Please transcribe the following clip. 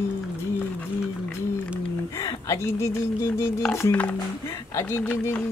Jin, jin, jin. Ajin, jin, jin, jin, jin, jin, jin. Ajin, jin, jin.